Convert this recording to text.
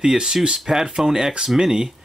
The ASUS PadFone X Mini.